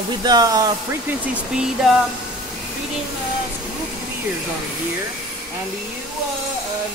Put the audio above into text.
With the frequency speed feeding screw gears over here, and you.